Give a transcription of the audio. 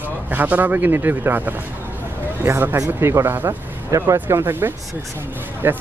হাতাটা হবে কি নেটের ভিতরে হাতাটা, এই হাতা থাকবে 3 কোয়ার্টার হাতা। এর প্রাইস কেমন থাকবে? 600।